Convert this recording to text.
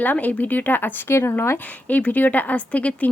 এই ভিডিওটা আজকের নয়, এই ভিডিওটা আজ থেকে 3